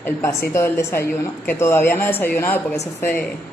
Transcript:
El vasito del desayuno, que todavía no he desayunado porque eso fue.